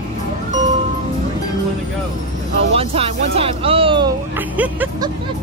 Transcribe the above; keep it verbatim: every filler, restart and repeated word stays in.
Where do you want to go? Oh, one time, one time. Oh!